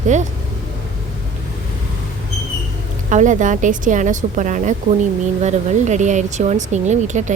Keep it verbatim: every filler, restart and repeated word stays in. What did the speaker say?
அவ்வளோதான், டேஸ்டியான சூப்பரான கூனி மீன் வறுவல் ரெடி ஆயிடுச்சு. ஒன்ஸ் நீங்களும் வீட்டில் ட்ரை.